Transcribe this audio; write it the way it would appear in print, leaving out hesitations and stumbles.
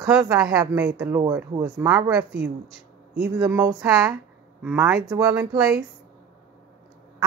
Because I have made the Lord, who is my refuge, even the Most High, my dwelling place,